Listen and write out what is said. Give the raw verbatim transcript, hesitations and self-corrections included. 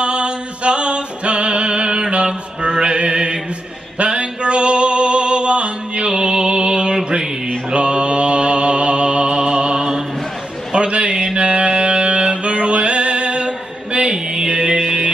Of turnip sprigs that grow on your green lawn, or they never will be.